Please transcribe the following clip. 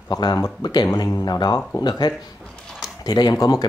hoặc là một bất kể màn hình nào đó cũng được hết. Thì đây em có một cái.